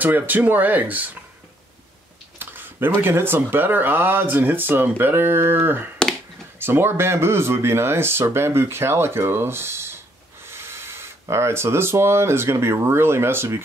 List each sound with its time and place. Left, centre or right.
0.0 s speech: right
2.3 s a sound: right
3.0 s speech: right